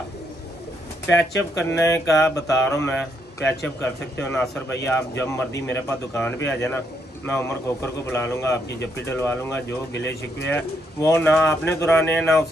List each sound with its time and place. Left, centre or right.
1.0 s a man's voice: centre
2.0 s mantra: centre
2.3 s a man's voice: centre
8.6 s speech: left
9.0 s a man's voice: centre
9.9 s speech: left
10.5 s a man's voice: centre